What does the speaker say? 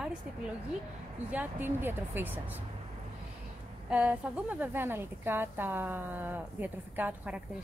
Άριστη επιλογή για την διατροφή σας. Θα δούμε βέβαια αναλυτικά τα διατροφικά του χαρακτηριστικά.